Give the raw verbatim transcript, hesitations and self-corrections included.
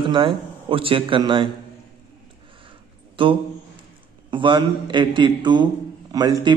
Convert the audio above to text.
रखना है और चेक करना है। तो one eighty two multi.